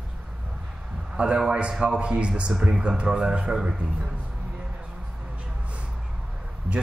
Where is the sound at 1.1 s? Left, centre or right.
Right.